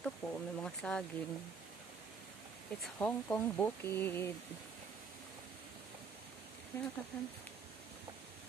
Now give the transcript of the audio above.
Ito po, may mga saging. It's Hong Kong Bukid. Yan.